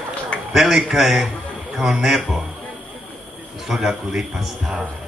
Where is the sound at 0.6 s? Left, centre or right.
Centre.